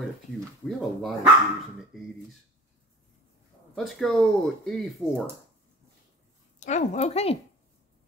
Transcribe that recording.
A few. We have a lot of years in the 80s. Let's go 84. Oh, okay.